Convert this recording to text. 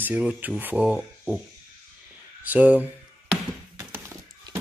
0240. So.